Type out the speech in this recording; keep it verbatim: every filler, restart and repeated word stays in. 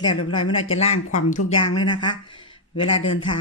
แล้วเรียบร้อย แม่น้อยจะล้างคว่ำทุกอย่างเลยนะคะ เวลาเดินทาง